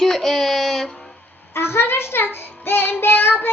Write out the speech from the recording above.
Arkadaşlar ben beraber.